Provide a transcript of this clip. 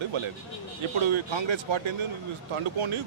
ఇవ్వలేదు. ఇప్పుడు కాంగ్రెస్ పార్టీని తండుకొని.